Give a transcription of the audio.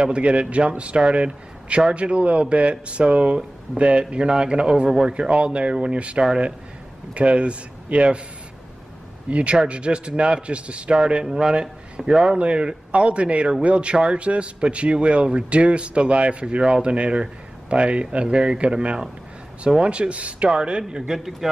Able to get it jump started, charge it a little bit so that you're not going to overwork your alternator when you start it, because if you charge it just enough just to start it and run it, your alternator will charge this, but you will reduce the life of your alternator by a very good amount. So once it's started, you're good to go.